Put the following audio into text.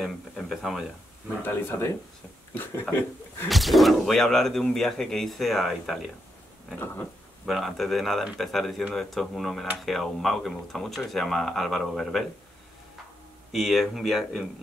Empezamos ya. Mentalízate. Sí. Bueno, voy a hablar de un viaje que hice a Italia. Bueno, antes de nada empezar diciendo esto es un homenaje a un mago que me gusta mucho, que se llama Álvaro Berbel. Y es un viaje,